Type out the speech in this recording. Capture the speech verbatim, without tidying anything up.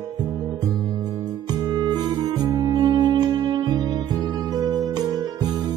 (no speech)